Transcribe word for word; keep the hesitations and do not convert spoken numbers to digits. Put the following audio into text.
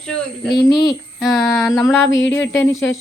ലിനി, നമ്മൾ ആ വീഡിയോ ഇട്ടതിന് ശേഷം.